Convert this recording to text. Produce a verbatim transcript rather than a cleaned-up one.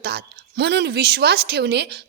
म्हणून विश्वास ठेवणे.